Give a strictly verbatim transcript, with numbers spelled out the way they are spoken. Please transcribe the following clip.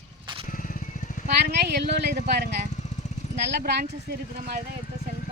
பாருங்க, எல்லோவில் இது பாருங்க, நல்ல பிரான்ச்சஸ் இருக்கிற மாதிரி தான் எடுத்து சென்ட்.